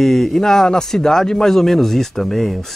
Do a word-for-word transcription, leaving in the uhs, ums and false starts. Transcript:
E, e na, na cidade mais ou menos isso também, uns